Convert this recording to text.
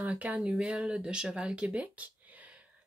Encan annuel de Cheval Québec.